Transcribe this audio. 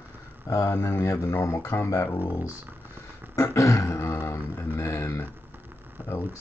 And then we have the normal combat rules. And then looks